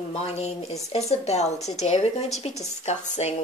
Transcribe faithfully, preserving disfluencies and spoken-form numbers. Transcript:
My name is Isabel. Today we're going to be discussing